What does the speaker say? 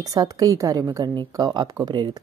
एक साथ कई कार्यों में करने का आपको प्रेरित।